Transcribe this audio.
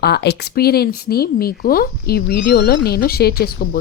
ఆ ఎక్స్పీరియన్స్ని మీకు ఈ వీడియోలో నేను షేర్ చేసుకోబోతున్నాను.